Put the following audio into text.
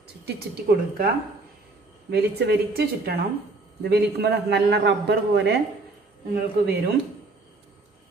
ചുറ്റി ചുറ്റി കൊടുക്കുക. വലിച്ച് വലിച്ച് ചുറ്റണം. ഇത് വലിക്കുമ്പോൾ നല്ല റബ്ബർ പോലെ നിങ്ങൾക്ക് വരും.